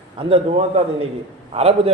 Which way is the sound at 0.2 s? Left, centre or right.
Right.